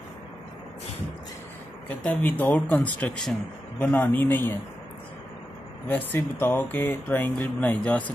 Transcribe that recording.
कहता है without construction, बनानी नहीं है, वैसे बताओ कि ट्रायंगल बनाई जा सकती।